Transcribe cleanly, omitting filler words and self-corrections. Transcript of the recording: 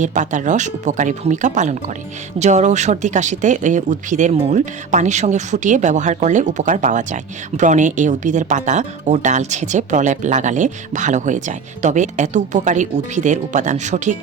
এর পাতার রস উপকারী ভূমিকা পালন করে। জ্বর ও সর্দি কাশিতে এ উদ্ভিদের মূল পানির সঙ্গে ফুটিয়ে ব্যবহার করলে উপকার পাওয়া যায়। ব্রণে এ উদ্ভিদের পাতা ও ডাল ছেঁচে প্রলেপ লাগালে ভালো হয়ে যায়। তবে এত উপকারী উদ্ভিদের উপাদান সঠিক।